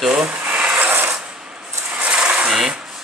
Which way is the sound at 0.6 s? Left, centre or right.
Right.